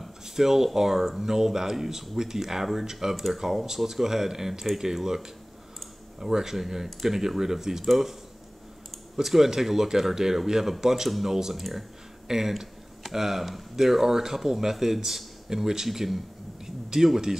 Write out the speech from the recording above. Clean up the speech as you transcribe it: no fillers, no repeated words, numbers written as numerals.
Fill our null values with the average of their columns. So let's go ahead and take a look. We're actually going to get rid of these both. Let's go ahead and take a look at our data. We have a bunch of nulls in here, and there are a couple methods in which you can deal with these.